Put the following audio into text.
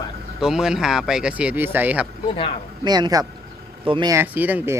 ตัว15,000ไปเกษตรวิสัยครับ 15,000 แม่นครับ ตัวแม่สีแดง